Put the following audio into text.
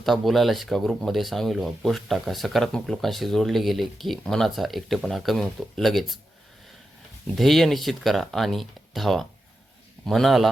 बोलायला शिका, ग्रुपमध्ये सामील व्हा, पोस्ट टाका. सकारात्मक लोकांशी जोडले गेले की मनाचा एकटेपणा कमी होतो लगेच. ध्येय निश्चित करा आणि धावा. मनाला.